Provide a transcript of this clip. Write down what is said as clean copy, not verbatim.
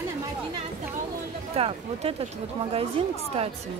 Так, вот этот вот магазин, кстати,